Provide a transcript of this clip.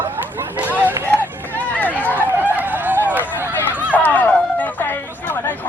ดีใจที่ว่าได้แช